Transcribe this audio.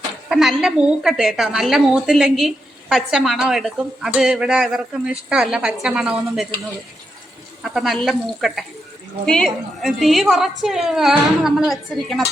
അപ്പം നല്ല മൂക്കട്ടെ കേട്ടോ. നല്ല മൂത്തില്ലെങ്കിൽ പച്ച മണം എടുക്കും. അത് ഇവിടെ ഇവർക്കൊന്നും ഇഷ്ടമല്ല പച്ച മണമൊന്നും വരുന്നത്. അപ്പം നല്ല മൂക്കട്ടെ. തീ കുറച്ച് ആണ് നമ്മൾ വെച്ചിരിക്കണത്.